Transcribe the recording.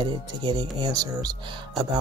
To getting answers about.